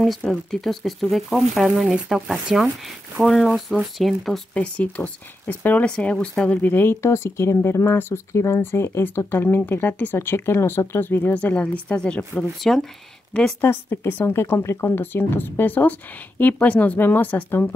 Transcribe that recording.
Mis productitos que estuve comprando en esta ocasión con los 200 pesitos. Espero les haya gustado el videito. Si quieren ver más, suscríbanse, es totalmente gratis, o chequen los otros videos de las listas de reproducción de estas que son que compré con 200 pesos. Y pues nos vemos hasta un